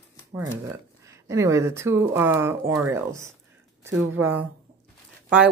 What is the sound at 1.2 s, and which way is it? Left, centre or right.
Speech, centre.